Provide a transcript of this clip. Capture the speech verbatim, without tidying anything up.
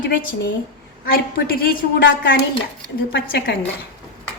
വെച്ചിന് അരിപ്പിട്ടിട്ട് ചൂടാക്കാനില്ല, ഇത് പച്ചക്കന്നെ.